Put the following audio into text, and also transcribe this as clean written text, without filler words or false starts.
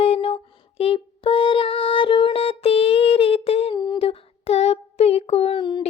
ಇಬ್ಬರ ಋಣ ತೀರಿತೆಂದು ತಪ್ಪಿಕೊಂಡಿ.